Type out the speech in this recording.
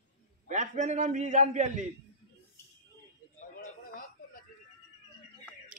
ব্যাটসম্যানের নাম রান 42।